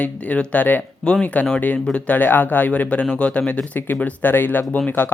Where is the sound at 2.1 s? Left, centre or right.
Left.